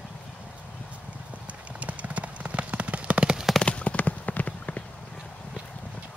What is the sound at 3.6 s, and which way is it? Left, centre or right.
Clip-clop, left.